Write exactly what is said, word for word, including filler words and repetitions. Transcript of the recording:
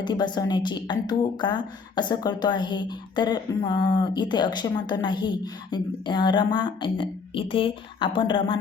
बसवण्याची आणि तू का असं करतो आहे? तर इथे अक्षय म्हणतो, नाही रमा, इथे आपण रमा.